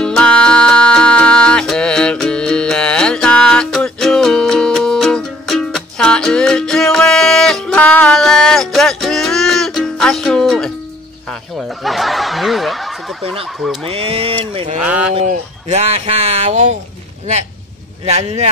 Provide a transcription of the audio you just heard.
Mas biyen tak tuju, saiki wis malih dadi asu. Asu ya. Sing kepenak gomen men. Oh, ya sawo nek nyanyi.